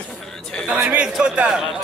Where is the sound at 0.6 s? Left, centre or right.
Right.